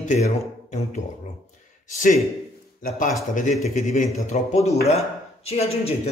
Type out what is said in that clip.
Intero e un tuorlo. Se la pasta vedete che diventa troppo dura, ci aggiungete.